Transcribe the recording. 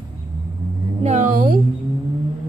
No.